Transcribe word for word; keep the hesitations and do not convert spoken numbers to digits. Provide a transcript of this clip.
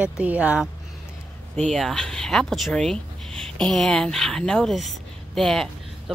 At the uh, the uh, apple tree, and I noticed that the